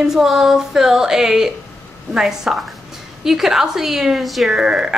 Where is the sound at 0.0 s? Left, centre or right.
Centre.